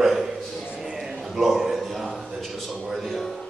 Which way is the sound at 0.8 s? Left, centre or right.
Centre.